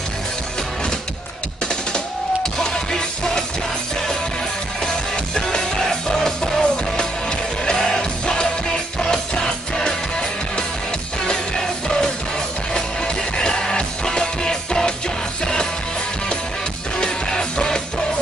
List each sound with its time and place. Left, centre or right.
2.6 s music: centre
4.8 s music: centre
11.2 s music: centre
17.0 s music: centre